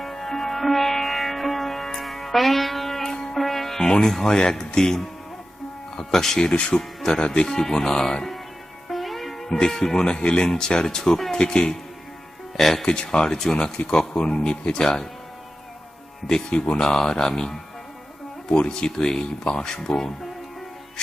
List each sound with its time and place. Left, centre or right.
0.0 s music: centre
4.3 s speech: left
5.9 s speech: centre
7.1 s speech: left
7.4 s speech: centre
8.8 s music: centre
9.5 s speech: left
10.0 s speech: left
10.5 s speech: left
12.5 s speech: centre
12.8 s speech: left
16.7 s speech: left
18.5 s speech: left